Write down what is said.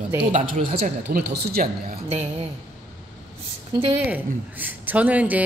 네. 또 난초를 사지 않냐, 돈을 더 쓰지 않냐. 네. 근데 저는 이제.